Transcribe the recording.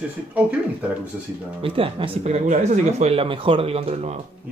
Sí. Oh, qué bien está la crucecita. ¿Viste? Es espectacular. Eso sí que fue lo mejor del control nuevo.